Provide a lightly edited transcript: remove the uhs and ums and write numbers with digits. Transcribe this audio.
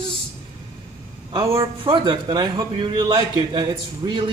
Our product, and I hope you really like it, and it's really